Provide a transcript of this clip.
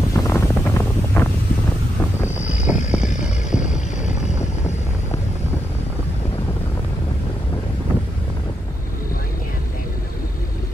(no speech)